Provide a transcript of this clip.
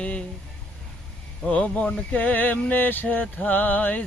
ও মন কেমনে সেথায়।